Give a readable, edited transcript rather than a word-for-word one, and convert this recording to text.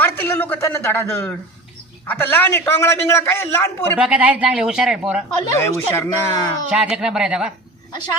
मारतील लोक त्यांना धडाधड. आता लहान आहे, टोंगळा बिंगळा काय लहान पोरे. डोक्यात आहे चांगले, हुशार आहे पोरं. लय हुशार ना. शाळेत एक नंबर आहे का? शाळा.